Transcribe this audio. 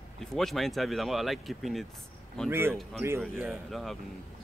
If you watch my interviews, I like keeping it 100, 100, Real, real, yeah. I don't have.